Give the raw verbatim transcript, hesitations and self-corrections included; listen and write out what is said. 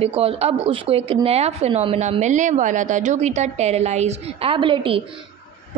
Because अब उसको एक नया फिनोमेना मिलने वाला था जो कि था टेरलाइज एबिलिटी।